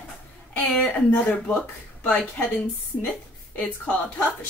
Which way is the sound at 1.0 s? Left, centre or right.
Left.